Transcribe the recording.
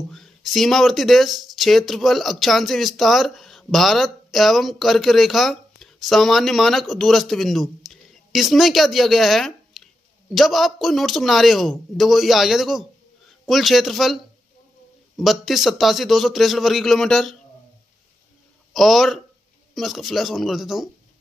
सीमावर्ती देश, क्षेत्रफल, अक्षांशीय विस्तार, भारत एवं कर्क रेखा, सामान्य मानक, दूरस्थ बिंदु। इसमें क्या दिया गया है, जब आप कोई नोट्स बना रहे हो, देखो ये आ गया, देखो कुल क्षेत्रफल 3287 263 वर्ग किलोमीटर, और मैं इसका फ्लैश ऑन कर देता हूँ।